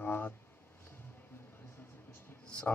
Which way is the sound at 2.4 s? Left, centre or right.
Centre.